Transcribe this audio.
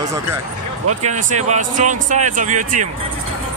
It was okay. What can you say about strong sides of your team?